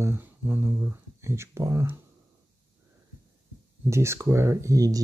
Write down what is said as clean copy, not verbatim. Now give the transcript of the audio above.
1 over h bar d square E.